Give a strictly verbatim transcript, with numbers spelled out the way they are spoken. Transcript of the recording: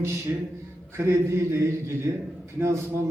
Kişi krediyle ilgili finansman.